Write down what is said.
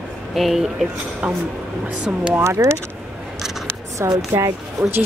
Some water. So Dad, would you